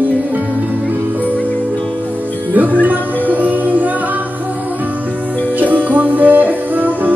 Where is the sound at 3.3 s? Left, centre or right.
Right.